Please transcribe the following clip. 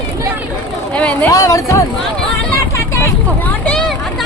ఏమైంది?